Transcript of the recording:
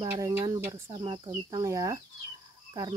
Barengan bersama kentang ya. Karena